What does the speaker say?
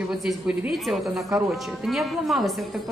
Вот здесь были, видите, вот она короче. Это не обломалась, это